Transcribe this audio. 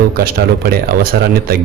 కష్టాలు పడే అవసరాన్ని.